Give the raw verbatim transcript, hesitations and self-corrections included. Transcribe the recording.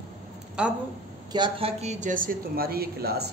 अब क्या था कि जैसे तुम्हारी ये क्लास।